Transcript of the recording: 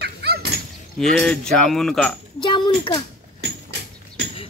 ये जामुन का। जामुन का।